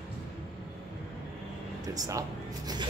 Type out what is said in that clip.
Did it stop?